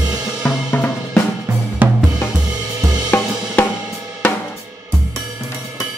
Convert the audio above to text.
(no speech)